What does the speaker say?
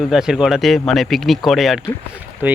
গাছের গোড়াতে মানে পিকনিক করে আর কি। তো।